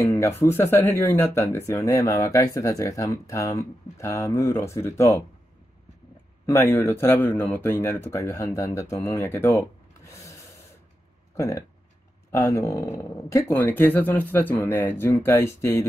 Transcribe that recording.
が封鎖されるようになったんですよね。まあ若い人たちがたむろすると、まあいろいろトラブルのもとになるとかいう判断だと思うんやけど、これね、結構ね、警察の人たちもね、巡回している。